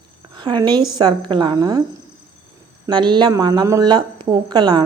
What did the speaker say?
Honey സർക്കിളാണ്. നല്ല മണമുള്ള പൂക്കളാണ്.